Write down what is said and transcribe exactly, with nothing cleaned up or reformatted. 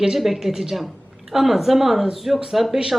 Gece bekleteceğim. Ama zamanınız yoksa beş.